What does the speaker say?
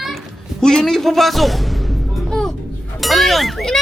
Uy, ano yung papasok? Oh. Ano yan?